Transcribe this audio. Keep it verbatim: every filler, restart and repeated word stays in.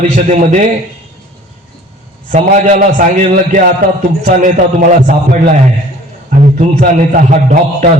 परिषदेमध्ये समाजाला सांगितलं की आता तुमचा नेता तुम्हाला सापडला आहे आणि तुमचा नेता हा डॉक्टर.